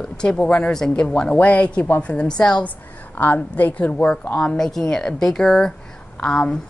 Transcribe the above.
Table runners and give one away, keep one for themselves. They could work on making it bigger.